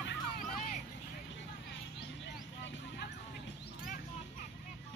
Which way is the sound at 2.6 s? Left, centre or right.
Left.